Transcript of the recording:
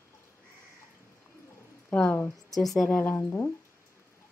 Wow, చూసారా ఎలా ఉందో.